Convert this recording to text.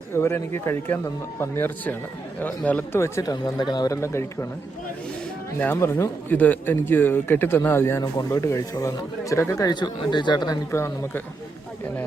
ഇവരെനിക്ക് കഴിക്കാൻ തന്ന പന്നിയിറച്ചിയാണ്. നിലത്ത് വെച്ചിട്ടാണ് തന്നേക്കുന്നത്. അവരെല്ലാം കഴിക്കുവാണ്. ഞാൻ പറഞ്ഞു ഇത് എനിക്ക് കെട്ടിത്തന്നാൽ മതി, ഞാൻ കൊണ്ടുപോയിട്ട് കഴിച്ചോളാം. ഇച്ചിരിയൊക്കെ കഴിച്ചു. എന്നിട്ട് ചേട്ടൻ ഇനിയിപ്പോൾ നമുക്ക് പിന്നെ.